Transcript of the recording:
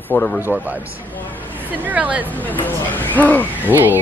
Florida resort vibes. Cinderella is the movie today. Ooh.